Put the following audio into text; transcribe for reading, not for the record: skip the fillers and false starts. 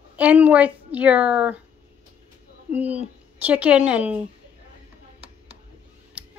In with your chicken and